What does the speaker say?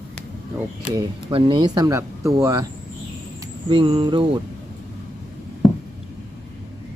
โอเค วันนี้สำหรับตัว วิ่งรูด